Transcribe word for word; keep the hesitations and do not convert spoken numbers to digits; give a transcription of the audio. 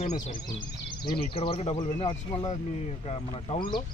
Sir ఇప్పుడు నేను ఇక్కడ వరకు డబుల్ వేనే అటు మళ్ళీ మీ యొక్క మన టౌన్లో.